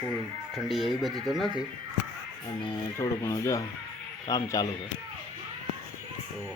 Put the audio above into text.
ફૂલ ઠંડી એવી બધી તો નથી અને થોડું ઘણું જો કામ ચાલુ છે. તો.